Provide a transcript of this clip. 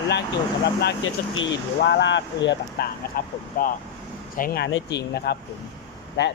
ลากจูงสำหรับลากเจ็ตสกีหรือว่าลากเรือต่างๆนะครับ ผมก็ใช้งานได้จริงนะครับผมและ